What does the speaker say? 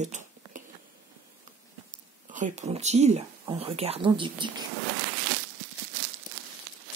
Répond-il en regardant Dik-Dik.